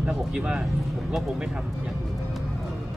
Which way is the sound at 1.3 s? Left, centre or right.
Centre.